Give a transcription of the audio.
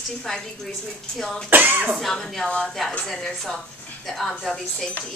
65 degrees, we've killed the salmonella that is in there, so they'll be safe to eat.